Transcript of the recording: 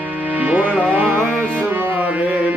ભોળા સવારે.